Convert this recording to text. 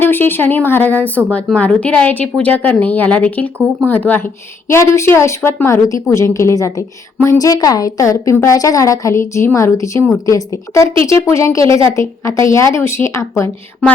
दिवशी शनी महाराजांसोबत मारुती रायाची पूजा करणे याला देखील खूप महत्त्व आहे. या दिवशी अश्वत्थ मारुती पूजन केले जाते. म्हणजे काय, तर पिंपळाच्या झाडाखाली जी मारुतीची मूर्ती असते तर तिचे पूजन केले जाते. आता या दिवशी आपण